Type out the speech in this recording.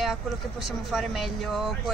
A quello che possiamo fare meglio.